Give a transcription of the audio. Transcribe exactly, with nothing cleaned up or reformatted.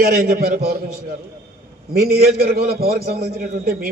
గారు ఏం చెప్పారు? పవర్ మినిస్టర్ గారు, మీ నియోజకవర్గంలో పవర్కి సంబంధించినటువంటి మీ.